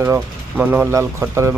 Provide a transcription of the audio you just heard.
Manohar Lal Khattar.